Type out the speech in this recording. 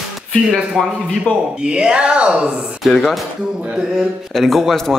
Fin restaurant i Viborg. Yes! Bliver det godt? Du er model. Er det en god restaurant?